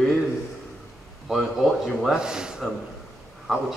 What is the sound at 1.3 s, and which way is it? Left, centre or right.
Speech, centre.